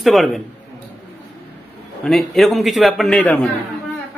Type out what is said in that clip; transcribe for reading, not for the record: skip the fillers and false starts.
বুঝতে পারবেন, মানে এরকম কিছু ব্যাপার নেই তার মানে।